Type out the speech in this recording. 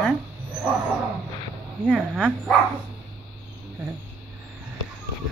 Ja.